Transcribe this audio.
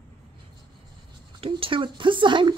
Do two at the same